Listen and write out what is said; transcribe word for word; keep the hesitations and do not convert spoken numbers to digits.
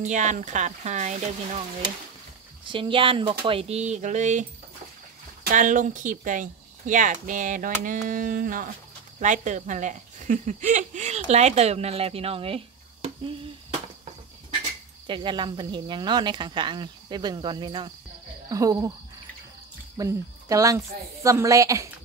ญาณขาดหายเด้อพี่น้องเลย สัญญาณบ่ค่อยดีก็เลย การลงคลิปก็ยากแน่น้อยนึงเนาะหลายเติบนั่นแหละ หลายเติบนั่นแหละพี่น้องเอ้ย จากอลัมเพิ่นเห็นหยังนอนในข้างๆนี่ไปเบิ่งก่อนพี่น้อง โอ้โห มันกำลังสำแหละ